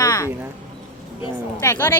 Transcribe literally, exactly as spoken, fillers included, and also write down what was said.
ดีนะเออ แต่ก็ได้